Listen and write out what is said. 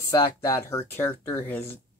The fact that her character has